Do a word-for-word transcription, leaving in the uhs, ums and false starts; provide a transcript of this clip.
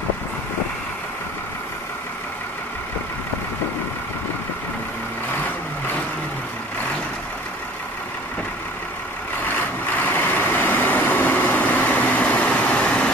(no speech)